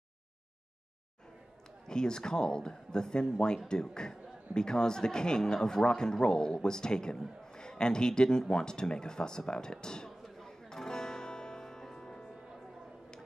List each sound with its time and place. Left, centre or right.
1.9 s speech: centre
10.4 s music: centre